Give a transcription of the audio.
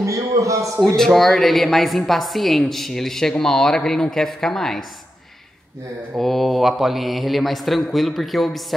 O Jordan, ele é mais impaciente. Ele chega uma hora que ele não quer ficar mais. É. O Apollin Henry, ele é mais tranquilo porque observa.